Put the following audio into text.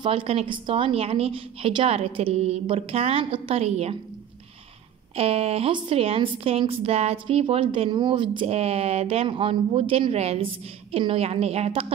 Volcanic stone يعني حجارة البركان الطرية. Historians think that people then moved them on wooden rails، إنه يعني أعتقد.